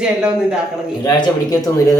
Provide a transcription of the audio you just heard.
എല്ലാം ഒന്ന് ഇതാക്കണമെങ്കിൽ. ഒരാഴ്ച പിടിക്കത്തൊന്നുമില്ല.